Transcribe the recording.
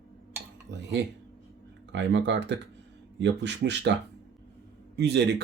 Vallahi kaymak artık yapışmış da. Üzeri.